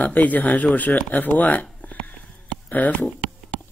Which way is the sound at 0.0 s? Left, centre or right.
Left.